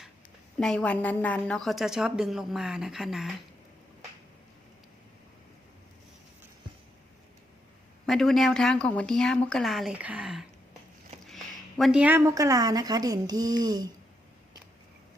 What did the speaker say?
ในวันนั้นๆเนาะเขาจะชอบดึงลงมานะคะนะ มาดูแนวทางของวันที่ 5 มกราเลยค่ะ วันที่ 5 มกรานะคะ เด่นที่